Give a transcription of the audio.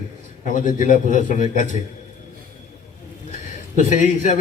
আমাদের জেলা প্রশাসনের কাছে। তো সেই হিসাবে।